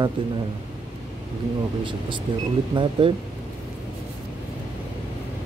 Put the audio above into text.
Natin na maging okay siya. Tapos ulit natin.